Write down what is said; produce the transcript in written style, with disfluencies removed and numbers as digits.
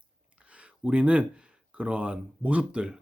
우리는 그러한 모습들,